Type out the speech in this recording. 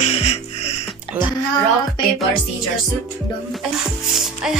ल, rock paper Caesar suit.